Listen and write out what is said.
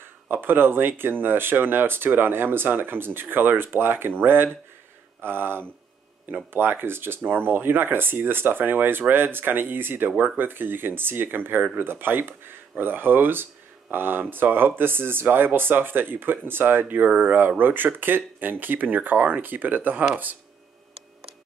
I'll put a link in the show notes to it on Amazon. It comes in two colors, black and red. Black is just normal. You're not going to see this stuff anyways. Red's kind of easy to work with because you can see it compared with the pipe or the hose. So I hope this is valuable stuff that you put inside your road trip kit and keep in your car and keep it at the house.